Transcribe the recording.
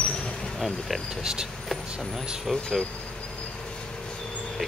And the dentist. That's a nice photo.